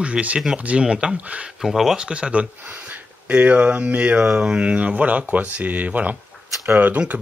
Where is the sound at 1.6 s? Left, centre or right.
Centre.